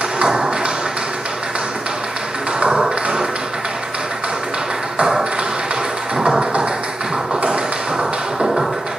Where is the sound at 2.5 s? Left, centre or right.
Right.